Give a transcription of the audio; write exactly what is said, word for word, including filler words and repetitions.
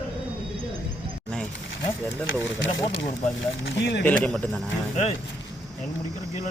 அண்ணே, எந்தெந்த ஊருக்கு? போட்டுருக்கு ஒரு பாதியில். கீழடி மட்டும்தானே? ஏய், நெல் முடிக்கிற கீழே.